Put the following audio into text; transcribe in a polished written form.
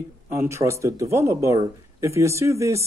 Untrusted developer. If you see this